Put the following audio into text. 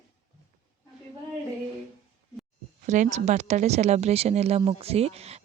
Friends, birthday celebration ಎಲ್ಲ ಮುಗಿಸಿ.